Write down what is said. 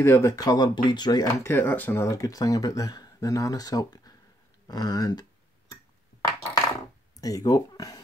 There, the colour bleeds right into it. That's another good thing about the Nanosilk. And there you go.